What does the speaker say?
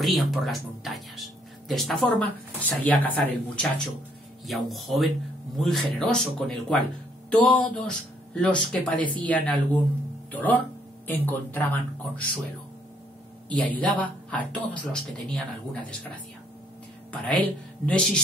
Corrían por las montañas. De esta forma salía a cazar el muchacho y a un joven muy generoso con el cual todos los que padecían algún dolor encontraban consuelo, y ayudaba a todos los que tenían alguna desgracia. Para él no existía.